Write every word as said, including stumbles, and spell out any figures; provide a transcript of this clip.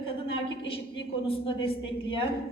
Kadın erkek eşitliği konusunda destekleyen.